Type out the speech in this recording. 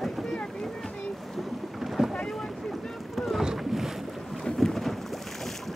Right there, be ready. I'll tell you when she's gonna flew.